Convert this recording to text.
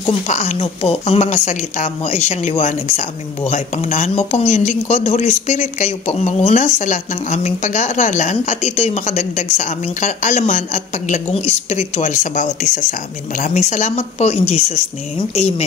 Kung paano po ang mga salita mo ay siyang liwanag sa aming buhay. Pangunahan mo pong iyong lingkod, Holy Spirit, kayo po ang manguna sa lahat ng aming pag-aaralan at ito'y makadagdag sa aming kaalaman at paglagong espiritual sa bawat isa sa amin. Maraming salamat po in Jesus' name. Amen.